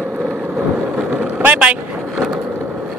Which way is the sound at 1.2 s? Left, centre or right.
Centre.